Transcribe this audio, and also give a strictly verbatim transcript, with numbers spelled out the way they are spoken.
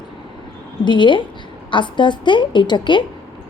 দিয়ে আস্তে আস্তে এটাকে।